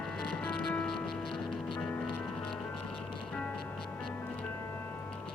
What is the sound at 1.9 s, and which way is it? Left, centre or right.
Music, left.